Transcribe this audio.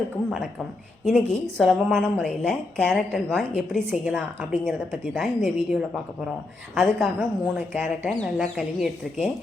அனைவருக்கும் வணக்கம். இன்றைக்கி சுலபமான முறையில் கேரட் அல்வா எப்படி செய்யலாம் அப்படிங்கிறத பற்றி தான் இந்த வீடியோவில் பார்க்க போகிறோம். அதுக்காக 3 கேரட்டை நல்லா கழுவி எடுத்திருக்கேன்.